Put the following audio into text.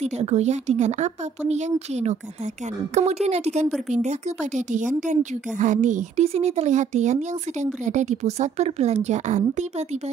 tidak goyah dengan apapun yang Jeno katakan. Kemudian adegan berpindah kepada Dean dan juga Hani. Di sini terlihat Dean yang sedang berada di pusat perbelanjaan, tiba-tiba